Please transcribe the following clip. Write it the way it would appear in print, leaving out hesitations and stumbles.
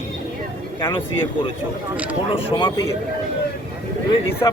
কেন সিএ করেছো, কোনো সময়তেই এটা। ঋষভ।